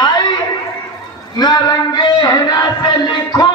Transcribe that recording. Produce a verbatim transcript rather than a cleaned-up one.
आई न रंगे हिना से लिखूं।